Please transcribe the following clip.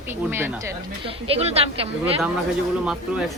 উঠবে না। পিগমেন্টেড। এগুলোর দাম কেমন? এগুলোর দাম রাখা যেগুলো মাত্র।